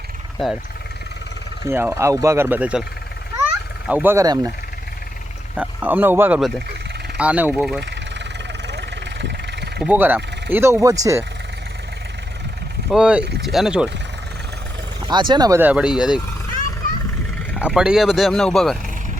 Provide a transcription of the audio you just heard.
Side અહીંયા આવ. આ ઊભા કર બધે, ચલ. આ ઊભા કર એમને. અમને ઊભા કર બધે. આને ઊભો કર, ઊભો કર આમ. એ તો ઊભો જ છે. ઓય, એને છોડ. આ છે ને બધા પડી ગયા, દેખ, આ પડી ગયા બધા, એમને ઊભા કર.